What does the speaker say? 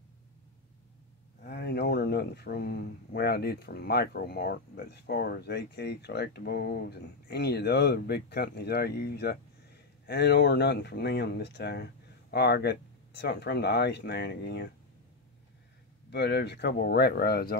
I ain't ordered nothing from, well, I did from Micromart, but as far as AK Collectibles and any of the other big companies I use, I ain't ordered nothing from them this time. Oh, I got something from the Iceman again. But there's a couple of rat rides